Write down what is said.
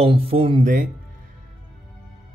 Confunde.